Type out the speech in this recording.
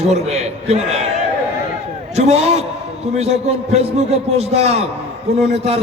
ধরবে। কি বলে যুবক, তুমি যখন ফেসবুকে পোস্ট দাও, কোন নেতার।